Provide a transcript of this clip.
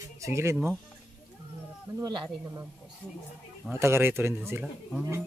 Singilin mo. Mahirap man, wala rin naman po sila. Mga taga rito rin din sila.